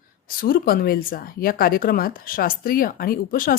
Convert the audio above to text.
सूर पनवेलचा या कार्यक्रमात शास्त्रीय आणि उपशास्त्रीय.